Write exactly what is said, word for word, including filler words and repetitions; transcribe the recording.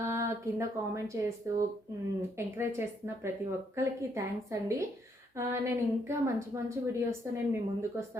కింద కామెంట్ చేస్తూ ఎంకరేజ్ చేస్తున్న ప్రతి ఒక్కరికి thanks అండి. నేను ఇంకా మంచి మంచి వీడియోస్తో నేను మీ ముందుకు వస్తాను.